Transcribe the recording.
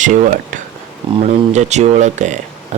शेवट म्हणून ज्याची ओळख आहे.